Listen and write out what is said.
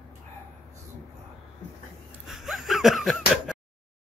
Super.